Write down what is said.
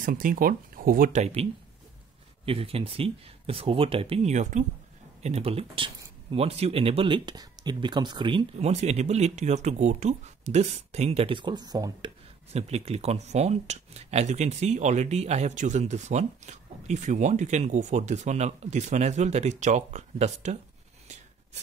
Something called hover typing. If you can see this hover typing, you have to enable it. Once you enable it, it becomes green. Once you enable it, you have to go to this thing that is called font. Simply click on font. As you can see, already I have chosen this one. If you want, you can go for this one as well, that is chalk duster.